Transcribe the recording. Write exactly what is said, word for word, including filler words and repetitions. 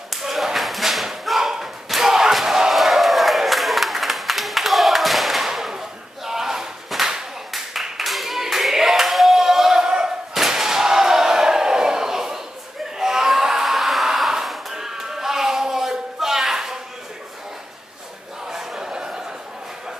Oh, my back!